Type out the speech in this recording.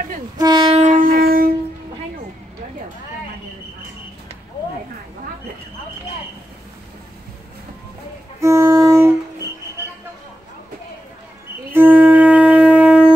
ถึง ให้หนูแล้วเดี๋ยวจะมาเดิน หายว่า